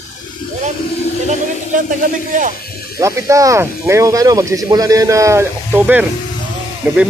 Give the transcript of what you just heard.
Kailan ulit lang taglamig, kuya? Lapit na. Ngayon ano, magsisimula na yan na October. November.